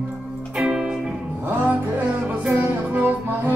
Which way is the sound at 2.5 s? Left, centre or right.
Right.